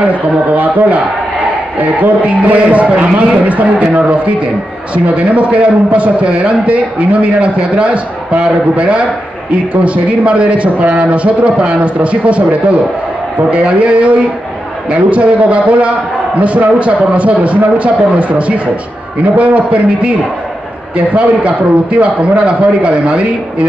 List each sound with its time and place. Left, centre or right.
0.1 s a man's voice: right
13.5 s a man's voice: right